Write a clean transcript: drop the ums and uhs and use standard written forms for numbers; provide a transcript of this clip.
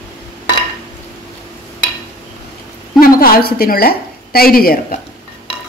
നമുക്ക് ആവശ്യത്തിനുള്ള തൈര് ചേർക്കാം.